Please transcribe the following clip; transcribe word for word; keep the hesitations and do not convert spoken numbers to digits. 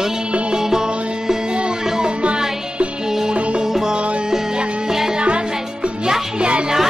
غنوا معي، قولوا معي، قولوا معي، يحيى العمل، يحيى العمل.